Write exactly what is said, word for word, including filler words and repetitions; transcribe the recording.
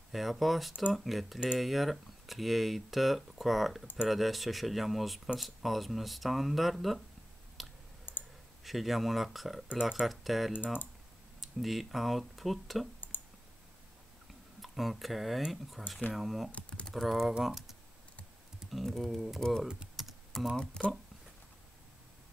È a posto. Get layer, create, qua per adesso scegliamo O S M standard, scegliamo la, la cartella di output. Ok, qua scriviamo prova Google Map.